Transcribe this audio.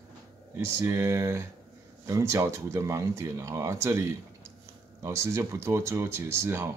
一些等角图的盲点了哈。啊，这里老师就不多做解释哈。